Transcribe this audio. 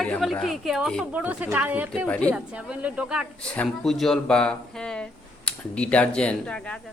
আমরা এই প্রতিরোধ করতে পারি। শ্যাম্পু জল বা ডিটারজেন্ট।